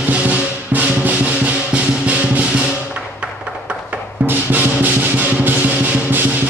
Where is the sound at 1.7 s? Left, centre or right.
Right.